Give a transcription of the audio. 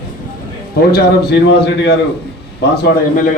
పోచారం శ్రీనివాసరెడ్డి గారు బాన్సువాడ ఎమ్మెల్యే.